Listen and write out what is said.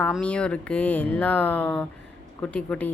சாமியும் இருக்குது. எல்லா குட்டி குட்டி.